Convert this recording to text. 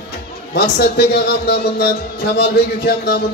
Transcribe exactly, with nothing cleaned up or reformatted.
Maqsadbek ag'am nomidan, Kamolbek ukam nomidan.